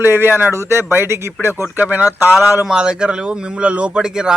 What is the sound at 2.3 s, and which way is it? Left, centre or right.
A man's voice, centre.